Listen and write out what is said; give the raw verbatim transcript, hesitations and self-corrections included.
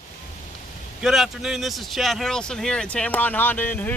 Good afternoon, this is Chad Harrelson here at Tameron Honda in Hoover.